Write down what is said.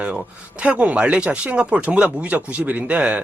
태국, 말레이시아, 싱가포르 전부 다 무비자 90일인데.